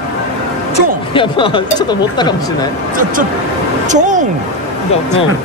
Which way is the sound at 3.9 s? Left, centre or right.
Right.